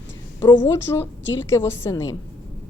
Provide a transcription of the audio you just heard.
Проводжу тільки восени.